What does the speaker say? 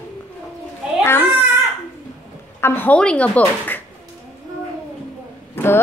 I'm holding a book.